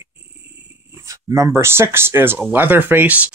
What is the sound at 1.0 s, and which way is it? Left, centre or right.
Speech, right.